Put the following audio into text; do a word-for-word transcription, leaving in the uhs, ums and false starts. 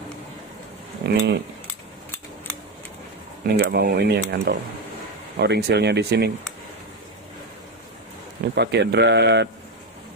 Ini ini nggak mau ini ya nyantol. O-ring sealnya di sini. Ini pakai drat.